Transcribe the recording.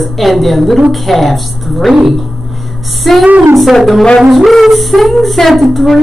And their little calves three. Sing, said the mothers. We sing, said the three.